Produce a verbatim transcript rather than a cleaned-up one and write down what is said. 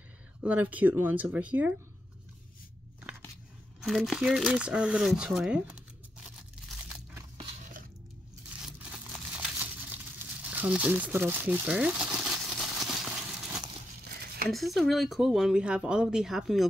A lot of cute ones over here. And then here is our little toy. Comes in this little paper. And this is a really cool one. We have all of the Happy Meal